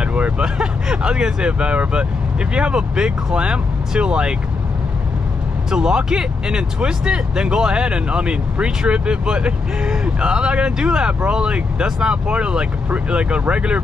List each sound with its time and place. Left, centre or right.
0.0 s speech: right
5.7 s speech: centre